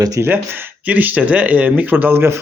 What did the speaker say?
Suretiyle. Girişte de mikrodalga.